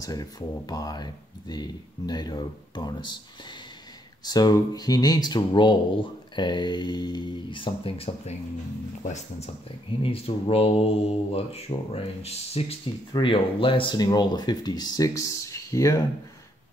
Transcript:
For by the NATO bonus. So he needs to roll a something, something less than something. He needs to roll a short range 63 or less, and he rolled a 56 here.